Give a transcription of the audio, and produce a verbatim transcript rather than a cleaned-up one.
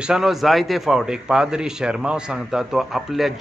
इश्टानो, जायते फावट एक पाद्री शेरमांव सांगता, तो आपल्या.